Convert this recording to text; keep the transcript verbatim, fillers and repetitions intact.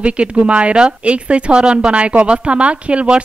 Wicket गुमाएर एक सय छ रन बनाएको अवस्थामा खेल।